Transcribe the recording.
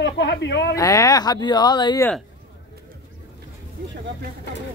Colocou rabiola, hein? É, rabiola aí, ó. Ixi, agora pior que acabou.